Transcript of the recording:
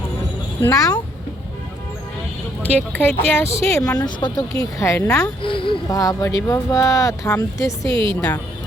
নাও, cake খাইতে আসে মানুষ কত কি খায় না, বাবারে বাবা, থামতেছেই না।